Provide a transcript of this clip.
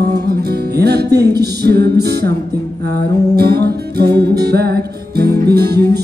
And I think it should be something I don't want to hold back. Maybe you.